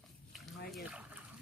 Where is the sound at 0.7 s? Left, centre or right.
Centre.